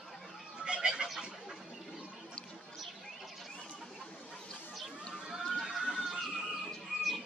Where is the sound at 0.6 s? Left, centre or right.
Centre.